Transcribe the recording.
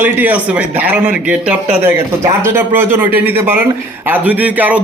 Quality আছে ভাই, দাঁড়ানোর গেট আপটা দেখেন। তো যার যেটা প্রয়োজন ওইটাই নিতে পারেন। আর যদি কারো